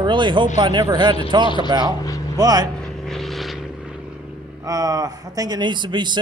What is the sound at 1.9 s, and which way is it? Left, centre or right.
Speech, centre.